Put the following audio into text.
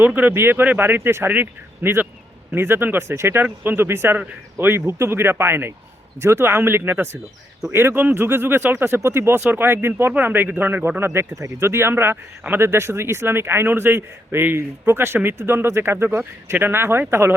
জোর করে বিয়ে করে বাড়িতে শারীরিক নির্যাতন করছে, সেটার কিন্তু বিচার ওই ভুক্তভোগীরা পায় নাই, যেহেতু আওয়ামী লীগ নেতা ছিল। তো এরকম যুগে যুগে চলতেছে, প্রতি বছর কয়েকদিন পর পর আমরা এই ধরনের ঘটনা দেখতে থাকি। যদি আমরা আমাদের দেশে যদি ইসলামিক আইন অনুযায়ী এই প্রকাশ্যে মৃত্যুদণ্ড যে কার্যকর সেটা না হয়, তাহলে।